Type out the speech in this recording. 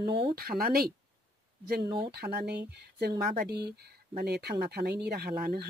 न'आव थानानै जों माबादि माने थांना थानायनि राहा लानो।